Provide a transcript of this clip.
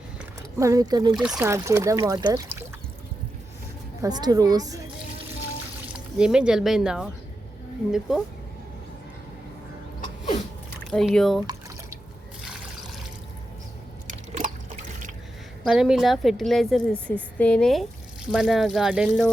మనం ఇక్కడ నుంచి స్టార్ట్ చేద్దాం water. First rose. ఏమే జలుబైందా? ఎందుకు? అయ్యో, మనం ఇలా ఫెర్టిలైజర్స్ ఇస్తేనే మన గార్డెన్లో.